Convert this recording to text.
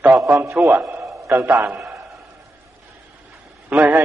ต่อความชั่ว ต่างๆ ไม่ให้